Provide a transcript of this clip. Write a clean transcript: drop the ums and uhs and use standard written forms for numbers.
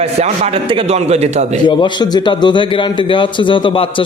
আমার বাটার থেকে দোয়ান করে দিতে হবে। জি অবশ্যই, যেটা দুধের গ্যারান্টি দেওয়া হচ্ছে, যেহেতু বাচ্চা।